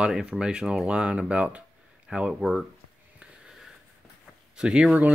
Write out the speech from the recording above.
Lot of information online about how it worked. So here we're going